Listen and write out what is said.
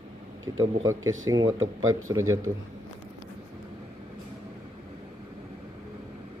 Kita buka casing, water pipe sudah jatuh.